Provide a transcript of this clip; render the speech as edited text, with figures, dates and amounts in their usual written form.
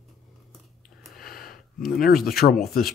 And then there's the trouble with this